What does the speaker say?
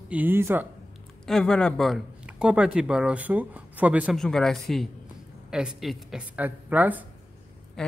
Is available. Compatible also for the Samsung Galaxy S8, S8 Plus.